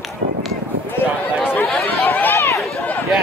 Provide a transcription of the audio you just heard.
Yeah.